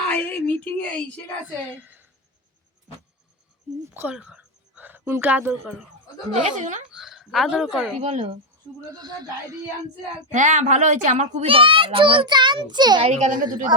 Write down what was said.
এই মিটিং এ এসে গেছে। করো করো, উনকে আদর করো। দেখেছিস না? আদর করো। কি বলো? সুব্রত দা ডায়েরি আনছে আর হ্যাঁ, ভালো হয়েছে, আমার খুবই দরকার। আমার ডায়েরি ক্যালেন্ডার দুটোই।